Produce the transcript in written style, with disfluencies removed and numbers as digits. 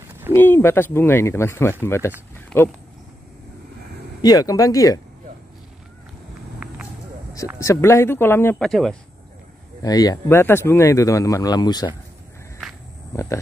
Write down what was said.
Ini batas bunga ini teman-teman, batas. Oh. Iya, kembang ya. Sebelah itu kolamnya Pak Jawas. Nah, iya, batas bunga itu teman-teman, Lambusa. Batas.